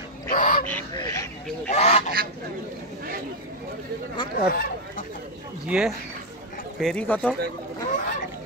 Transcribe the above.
আর ইয়ে ফেরি কত?